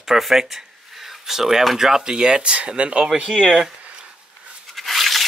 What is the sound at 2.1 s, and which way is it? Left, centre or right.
Speech, right.